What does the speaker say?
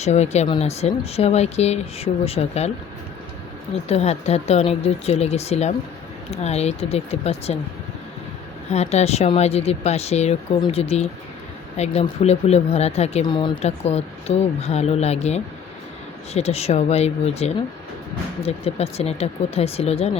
সবাই কেমন আছেন? সবাইকে শুভ সকাল। এই তো হাঁটতে হাঁটতে অনেক দূর চলে গেছিলাম। আর এই তো দেখতে পাচ্ছেন, হাঁটার সময় যদি পাশে এরকম যদি একদম ফুলে ফুলে ভরা থাকে, মনটা কত ভালো লাগে সেটা সবাই বোঝেন। দেখতে পাচ্ছেন এটা কোথায় ছিল জানেন?